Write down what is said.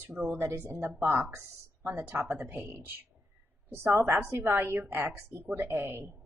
Rule that is in the box on the top of the page. To solve absolute value of x equal to a,